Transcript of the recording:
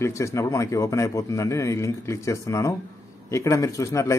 Click చేసినప్పుడు మనకి open అయిపోతుందండి. నేను ఈ లింక్ క్లిక్ చేస్తున్నాను. ఇక్కడ మీరు చూసినట్లయితే.